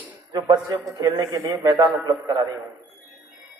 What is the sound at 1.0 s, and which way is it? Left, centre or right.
A man's voice, right.